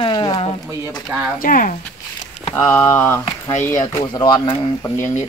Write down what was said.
ជាពុកមីបកើត ចា ហើយទស្សរតនឹងពនាងនេះ។